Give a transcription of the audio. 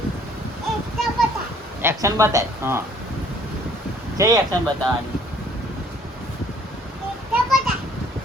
Action બતાય. હા, કઈ એક્શન બતાવવાની?